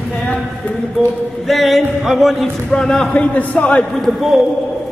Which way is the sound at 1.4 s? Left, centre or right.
Centre.